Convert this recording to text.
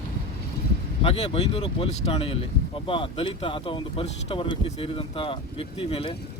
ಹಾಗೆ ಬೈಂದೂರು ಪೊಲೀಸ್ ಠಾಣೆಯಲ್ಲಿ ಒಬ್ಬ ದಲಿತ ಅಥವಾ ಒಂದು ಪರಿಶಿಷ್ಟ ವರ್ಗಕ್ಕೆ ಸೇರಿದಂಥ ವ್ಯಕ್ತಿ ಮೇಲೆ.